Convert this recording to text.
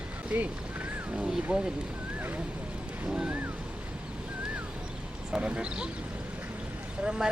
ఈ బోధలు.